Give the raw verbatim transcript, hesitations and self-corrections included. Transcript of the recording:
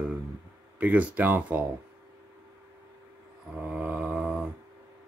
Biggest downfall. Uh,